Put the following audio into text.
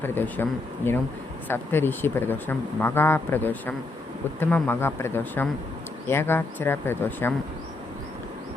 பிரதோஷம் எனும் சப்தரிஷி பிரதோஷம், மகா பிரதோஷம், உத்தம மகா பிரதோஷம், ஏகாட்சர பிரதோஷம்.